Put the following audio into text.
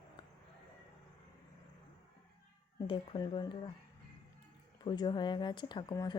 দেখুন বন্ধুরা, পুজো হয়ে গেছে, ঠাকুরমশাই।